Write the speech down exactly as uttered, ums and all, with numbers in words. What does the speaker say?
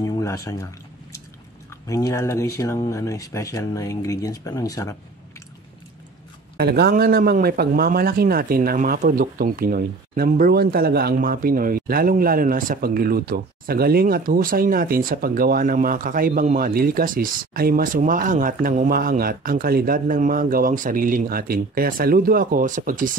Yung lasa niya. May nilalagay silang ano, special na ingredients pero ang sarap. Talaga nga namang may pagmamalaki natin ng mga produktong Pinoy. Number one talaga ang mga Pinoy, lalong-lalo na sa pagluluto. Sa galing at husay natin sa paggawa ng mga kakaibang mga delicacies ay mas umaangat ng umaangat ang kalidad ng mga gawang sariling atin. Kaya saludo ako sa pagsisi.